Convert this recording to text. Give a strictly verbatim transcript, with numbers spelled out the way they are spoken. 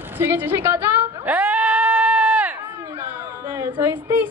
즐겨주실 거죠? 네! 네, 저희 스테이씨.